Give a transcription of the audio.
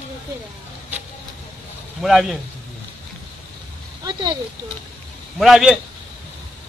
Mulabye. Mulabye.